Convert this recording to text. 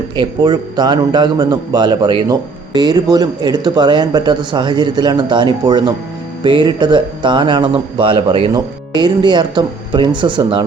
എപ്പോഴും താനുണ്ടാകുമെന്നും ബാല പറയുന്നു. പേര് പോലും എടുത്തു പറയാൻ പറ്റാത്ത സാഹചര്യത്തിലാണ് താനിപ്പോഴെന്നും പേരിട്ടത് താനാണെന്നും ബാല പറയുന്നു. പേരിന്റെ അർത്ഥം പ്രിൻസസ് എന്നാണ്.